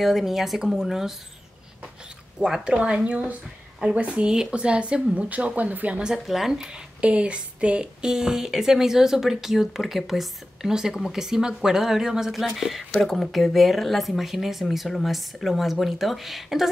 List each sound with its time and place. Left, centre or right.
0.0 s speech: centre
2.4 s speech: centre
6.1 s speech: centre
7.0 s speech: right; by 16.6 s centre